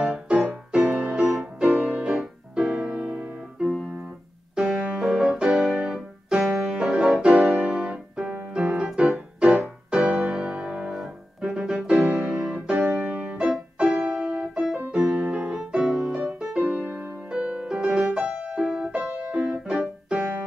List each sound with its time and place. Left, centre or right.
0.0 s music: centre
4.9 s music: centre
10.9 s piano: centre
11.9 s music: right
12.3 s music: centre
15.3 s music: centre
16.6 s music: right
17.3 s music: centre
20.2 s music: right